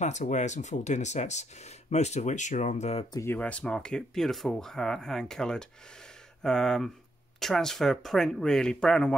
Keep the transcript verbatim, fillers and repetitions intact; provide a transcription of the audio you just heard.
Platterwares and full dinner sets, most of which are on the, the U S market. Beautiful uh, hand-coloured um, transfer print, really, brown and white.